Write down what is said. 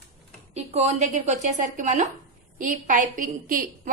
ఈ కోన్ దగ్గరికి వచ్చేసరికి మనం ఈ పైపింగ్ కి